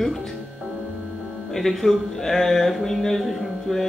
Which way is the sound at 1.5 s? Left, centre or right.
Centre.